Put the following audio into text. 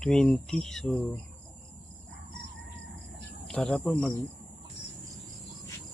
20. So tara po, mag.